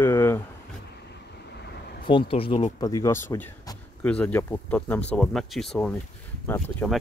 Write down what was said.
Fontos dolog pedig az, hogy kőzetgyapottat nem szabad megcsiszolni, mert hogyha